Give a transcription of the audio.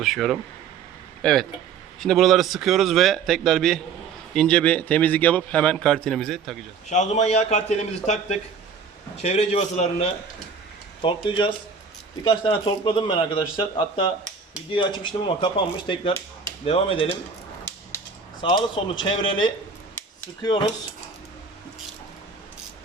Çalışıyorum. Evet. Şimdi buraları sıkıyoruz ve tekrar bir ince bir temizlik yapıp hemen kartelimizi takacağız. Şanzıman yağ kartelimizi taktık. Çevre cıvatalarını torklayacağız. Birkaç tane torkladım ben arkadaşlar. Hatta videoyu açmıştım ama kapanmış. Tekrar devam edelim. Sağlı solu çevreli sıkıyoruz.